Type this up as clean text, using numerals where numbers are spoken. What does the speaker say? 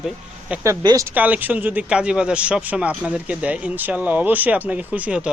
একটা best collection যদি কাজীবাজার সবসময় আপনাদেরকে দেয়, ইনশাল্লাহ অবশ্যই আপনাকে খুশি হতে।